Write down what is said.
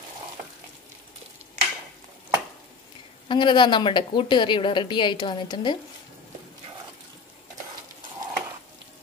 അങ്ങനെ ഇതാ നമ്മുടെ കൂട്ടുകറി ഇവിടെ റെഡി ആയിട്ട് വന്നിട്ടുണ്ട്.